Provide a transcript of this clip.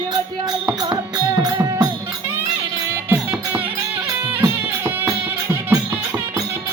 வச்சு அழகு பார்ப்பேன்.